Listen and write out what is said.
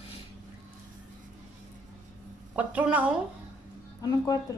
4 na oh. Anong 4?